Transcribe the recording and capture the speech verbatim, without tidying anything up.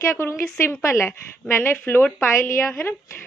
क्या करूँगी, सिंपल है, मैंने फ्लोट पाई लिया है ना।